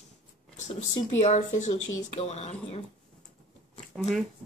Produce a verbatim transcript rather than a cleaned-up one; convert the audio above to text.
Some soupy artificial cheese going on here. Mm-hmm.